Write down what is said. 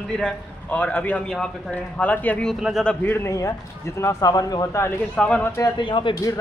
मंदिर है और अभी हम यहाँ पे खड़े हैं। हालांकि अभी उतना ज़्यादा भीड़ नहीं है जितना सावन में होता है, लेकिन सावन होते हैं तो यहाँ पे भीड़।